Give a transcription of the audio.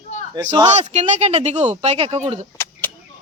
సుహాస్, కింద కంటే దిగు, పైకి ఎక్కకూడదు.